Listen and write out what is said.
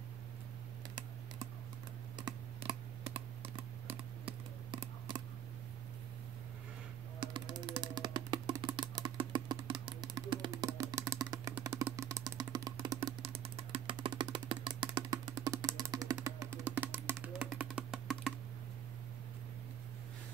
All right, hey, what you doing tonight? You got your package on your truck?